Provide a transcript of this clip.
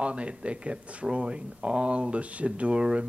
On it they kept throwing all the Siddurim